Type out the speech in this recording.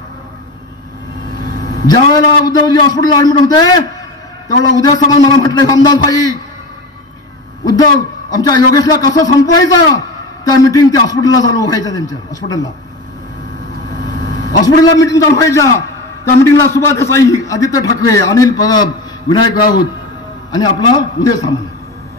ज्या वेळेला उद्धवजी हॉस्पिटलला ॲडमिट होते, त्यावेळेला उदय सामंत मला म्हटले, रामदास भाई, उद्धव आमच्या योगेशला कसं संपवायचं, त्या मिटिंग त्या हॉस्पिटलला चालू व्हायच्या. त्यांच्या हॉस्पिटलला मिटिंग चालू व्हायच्या. त्या मिटिंगला सुभाष देसाई, आदित्य ठाकरे, अनिल परब, विनायक राऊत आणि आपला उदय सामंत.